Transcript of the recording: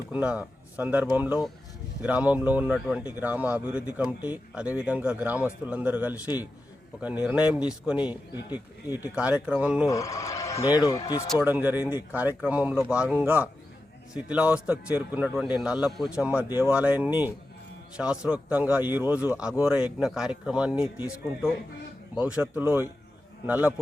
సందర్భంలో గ్రామంలో ఉన్నటువంటి గ్రామ అభివృద్ధి కమిటీ, అదేవిధంగా గ్రామస్తులందరూ కలిసి ఒక నిర్ణయం తీసుకొని ఇటు కార్యక్రమంను నేడు తీసుకోవడం జరిగింది. కార్యక్రమంలో భాగంగా శిథిలావస్థకు చేరుకున్నటువంటి నల్లపోచమ్మ దేవాలయాన్ని శాస్త్రోక్తంగా ఈరోజు అఘోర యజ్ఞ కార్యక్రమాన్ని తీసుకుంటూ భవిష్యత్తులో నల్ల